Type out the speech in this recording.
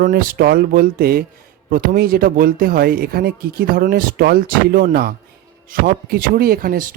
ধরনের স্টল বলতে প্রথমেই যেটা বলতে হয়, এখানে কী কী ধরনের স্টল ছিল না, সব কিছুরই এখানে।